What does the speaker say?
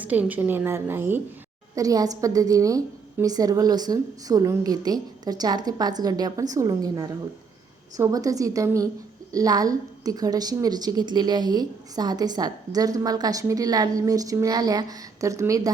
Tension येणार नाही. तर याच पद्धतीने मी सर्व लसूण सोलून घेते. तर 4 ते 5 गड्डे आपण सोलून घेणार आहोत. सोबतच इथं मी लाल तिखट अशी मिरची घेतलेली आहे 6 ते 7. जर तुम्हाला काश्मीरी लाल मिरची मिळाल्या तर तुम्ही 10.